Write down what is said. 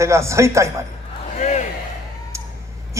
제가 서 있다 이 말이에요.